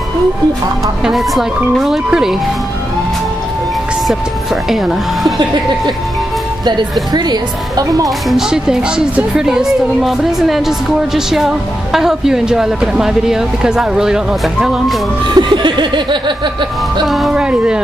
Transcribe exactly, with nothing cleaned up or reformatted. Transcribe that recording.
And it's like really pretty. Except for Anna. That is the prettiest of them all. And she thinks she's the prettiest of them all. But isn't that just gorgeous, y'all? I hope you enjoy looking at my video because I really don't know what the hell I'm doing. Alrighty then.